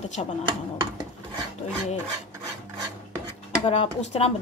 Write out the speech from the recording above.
अच्छा बना था वो। तो ये अगर आप उस तरह।